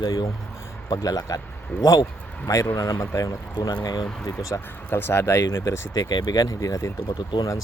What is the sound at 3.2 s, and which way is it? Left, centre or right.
Speech, left.